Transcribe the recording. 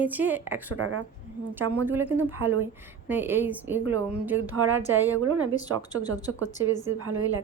নিয়েছি 100 টাকা। চামচগুলো কিন্তু ভালোই, মানে এগুলো যে ধরার জায়গাগুলো না বেশ চকচক ঝকঝক করছে, বেশ ভালোই লাগে।